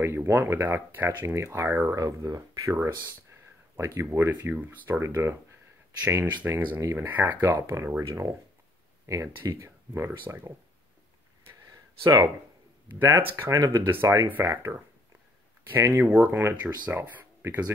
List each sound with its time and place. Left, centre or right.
0.0 s speech: right
2.0 s speech: right
6.3 s speech: right
7.6 s speech: right
12.0 s speech: right
13.0 s speech: right
15.7 s speech: right
16.0 s speech: right
16.6 s speech: centre